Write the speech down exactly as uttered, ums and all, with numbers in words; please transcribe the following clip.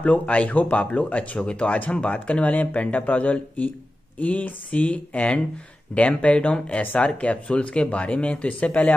लोग? I hope आप लोग अच्छे होंगे। तो आज हम बात करने वाले हैं pantoprazole E E C and domperidone S R capsules के बारे में। तो इससे पहले।